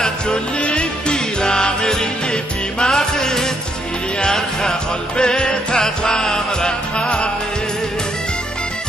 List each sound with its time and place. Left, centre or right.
0.6 s music: left